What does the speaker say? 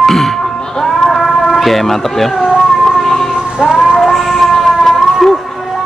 Oke, mantap ya.